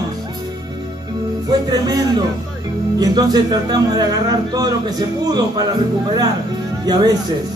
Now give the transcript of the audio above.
Fue tremendo. Y entonces tratamos de agarrar todo lo que se pudo para recuperar. Y a veces.